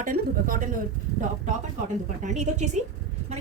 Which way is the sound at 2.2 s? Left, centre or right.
Right.